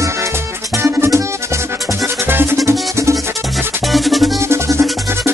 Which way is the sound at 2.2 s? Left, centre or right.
Right.